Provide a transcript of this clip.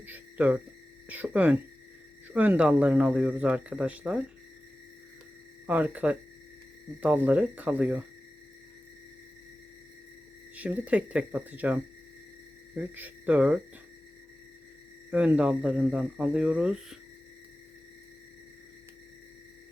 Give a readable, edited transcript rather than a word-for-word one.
3, 4. Şu ön dallarını alıyoruz arkadaşlar. Arka dalları kalıyor. Şimdi tek tek batacağım. 3, 4. Ön dallarından alıyoruz.